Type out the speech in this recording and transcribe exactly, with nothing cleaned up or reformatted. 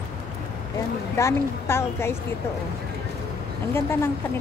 Ayan, daming tao guys dito oh. Ang ganda ng kanilang